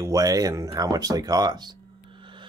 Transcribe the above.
Weigh and how much they cost.